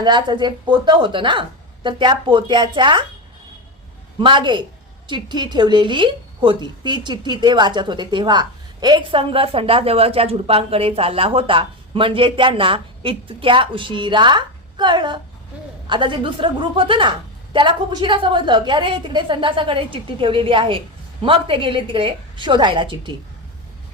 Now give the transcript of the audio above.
तांदळाचं जे पोतं होतं ना, तर त्या पोत्याच्या मागे चिठ्ठी ठेवलेली होती. ती चिठ्ठी ते वाचत होते तेव्हा एक संघ संडासजवळच्या झुडपांकडे चालला होता, म्हणजे त्यांना इतक्या उशिरा कळलं. आता जे दुसरं ग्रुप होतं ना, त्याला खूप उशिरा समजलं की अरे, तिकडे संडासाकडे चिठ्ठी ठेवलेली आहे. मग ते गेले तिकडे शोधायला चिठ्ठी.